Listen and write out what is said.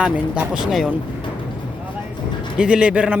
Namin. Tapos ngayon, di-deliver na.